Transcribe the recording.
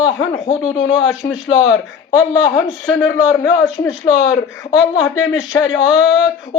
Allah'ın hududunu aşmışlar. Allah'ın sınırlarını aşmışlar. Allah demiş şeriat.